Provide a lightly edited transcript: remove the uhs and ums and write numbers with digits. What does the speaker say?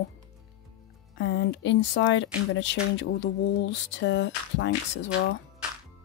And inside I'm going to change all the walls to planks as well.